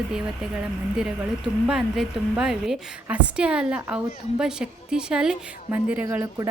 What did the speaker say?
ದೇವತೆಗಳ ಮಂದಿರಗಳು ತುಂಬ ಅಂದರೆ ತುಂಬ ಇವೆ. ಅಷ್ಟೇ ಅಲ್ಲ, ಅವು ತುಂಬ ಶಕ್ತಿಶಾಲಿ ಮಂದಿರಗಳು ಕೂಡ.